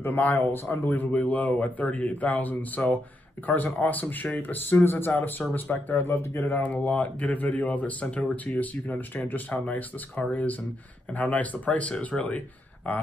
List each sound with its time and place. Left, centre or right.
0.0 s a man's voice: left